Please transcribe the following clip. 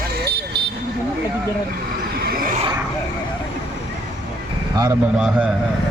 ஆரம்பமாக.